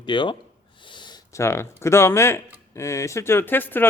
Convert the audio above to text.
볼게요. 자, 그 다음에 실제로 테스트를.